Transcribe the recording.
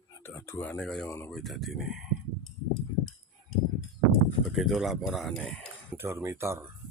Aduane kaya ngono kuwi dadine. Begitu laporane dormitor.